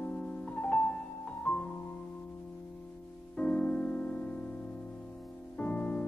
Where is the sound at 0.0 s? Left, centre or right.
Centre.